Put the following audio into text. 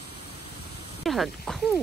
很酷。